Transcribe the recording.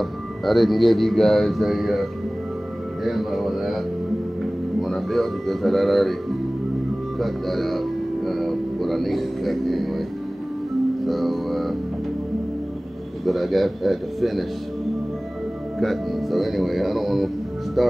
I didn't give you guys a demo of that when I built it because I'd already cut that out, what I needed to cut anyway. So, but I had to finish cutting. So anyway, I don't want to start.